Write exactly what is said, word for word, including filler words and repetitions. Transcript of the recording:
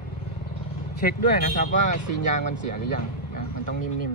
เช็คด้วยนะครับว่าซีลยางมันเสียหรือยังนะมันต้องนิ่มๆ